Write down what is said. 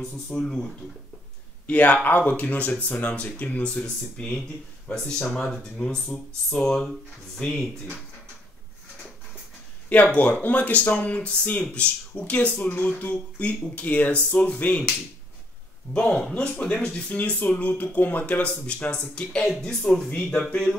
Nosso soluto. E a água que nós adicionamos aqui no nosso recipiente vai ser chamada de nosso solvente. E agora, uma questão muito simples. O que é soluto e o que é solvente? Bom, nós podemos definir soluto como aquela substância que é dissolvida pelo